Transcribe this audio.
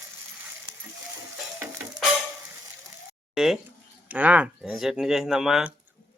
ఏం చట్నీ చేసిందమ్మా?